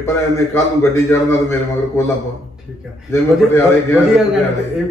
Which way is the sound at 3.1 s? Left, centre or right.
Centre.